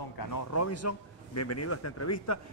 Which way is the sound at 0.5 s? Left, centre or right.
Left.